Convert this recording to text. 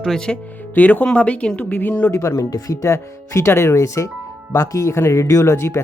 রয়েছে। তো এরকমভাবেই কিন্তু বিভিন্ন ডিপার্টমেন্টে ফিটারে রয়েছে, বাকি এখানে রেডিওলজি,